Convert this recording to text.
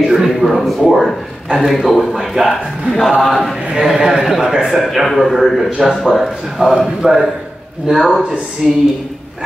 Anywhere on the board, and then go with my gut. And like I said, never a very good chess player. But now to see